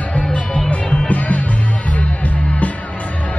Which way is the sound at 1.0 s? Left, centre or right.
Left.